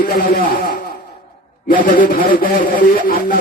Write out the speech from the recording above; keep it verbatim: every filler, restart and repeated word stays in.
लावला. यासाठी भारत पवारसाठी अण्णा.